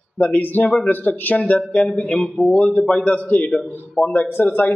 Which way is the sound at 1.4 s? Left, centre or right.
Left.